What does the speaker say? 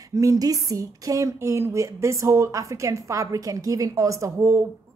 Mindisi came in with this whole African fabric and giving us the whole